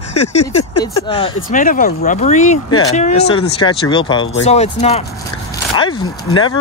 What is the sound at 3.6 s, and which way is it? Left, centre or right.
Speech, centre.